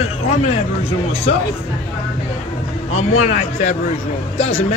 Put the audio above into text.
I'm an Aboriginal myself. I'm 1/8 Aboriginal. Doesn't matter.